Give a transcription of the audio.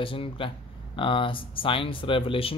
Science Revelation.